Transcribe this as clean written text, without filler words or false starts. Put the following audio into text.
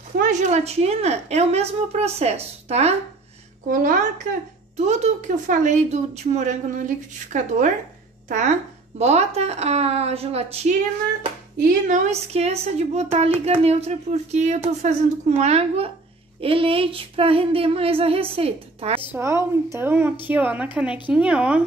Com a gelatina é o mesmo processo, tá? Coloca tudo que eu falei de morango no liquidificador, tá? Bota a gelatina e não esqueça de botar a liga neutra, porque eu tô fazendo com água e leite pra render mais a receita, tá? Pessoal, então aqui, ó, na canequinha, ó,